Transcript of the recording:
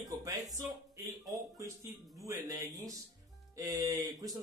Pezzo e ho questi due leggings. Questo.